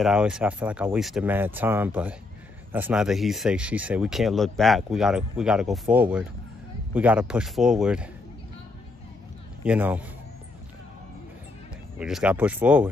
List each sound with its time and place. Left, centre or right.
0.0 s speech: centre
9.7 s speech: centre
12.0 s speech: centre